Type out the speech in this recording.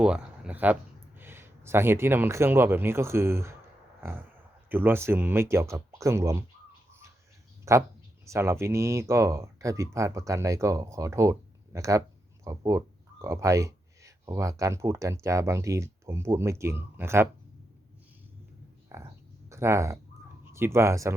นะครับ สาเหตุที่น้ำมันเครื่องรั่วแบบนี้ก็คือ จุดรั่วซึมไม่เกี่ยวกับเครื่องหลวม ครับสำหรับวันนี้ก็ถ้าผิดพลาดประการใดก็ขอโทษนะครับ ขอโทษขออภัย เพราะว่าการพูดการจาบางทีผมพูดไม่เก่งนะครับ ถ้า คิดว่าสำ